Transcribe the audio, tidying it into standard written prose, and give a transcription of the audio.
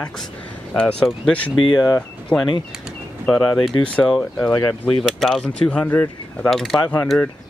So this should be plenty, but they do sell like I believe 1,200, 1,500.